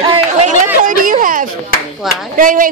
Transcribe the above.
All right, wait, what color do you have? Black. Wait, wait.